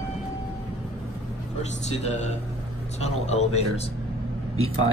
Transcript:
First to the tunnel elevators, B5.